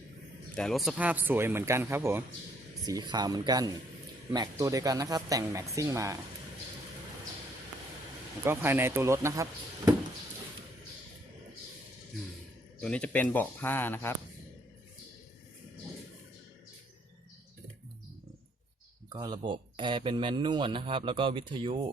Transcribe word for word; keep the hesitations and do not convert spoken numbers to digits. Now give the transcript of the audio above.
แต่รถสภาพสวยเหมือนกันครับผม สีขาวเหมือนกัน แม็กตัวเดียวกันนะครับ แต่งแม็กซิ่งมา แล้วก็ภายในตัวรถนะครับ ตัวนี้จะเป็นเบาะผ้านะครับ ก็ระบบแอร์เป็น manual นะครับ แล้วก็วิทยุ